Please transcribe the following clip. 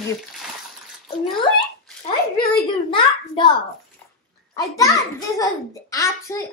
Really? I really do not know. I thought this was actually.